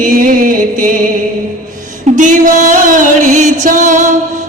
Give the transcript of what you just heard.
येते दिवाळीचा.